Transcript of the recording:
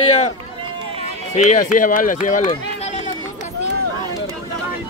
Sí, así se vale, así se vale.